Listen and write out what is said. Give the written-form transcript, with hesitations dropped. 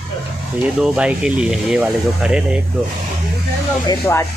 तो ये दो भाई के लिए, ये वाले जो खड़े थे एक दो। ओके, तो आज।